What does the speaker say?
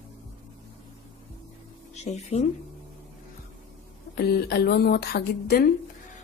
شايفين الألوان واضحة جدا.